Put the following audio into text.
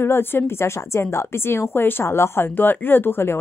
娱乐圈比较少见的，毕竟会少了很多热度和流。